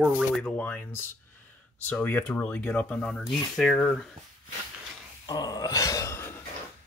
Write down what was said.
Or really the lines. So you have to really get up and underneath there.